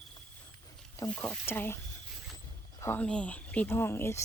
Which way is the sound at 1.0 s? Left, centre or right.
Centre.